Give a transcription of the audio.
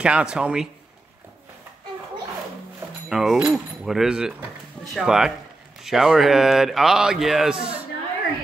Counts, homie. I'm clean. Oh, what is it? The shower Plaque? Shower head. Oh, yes.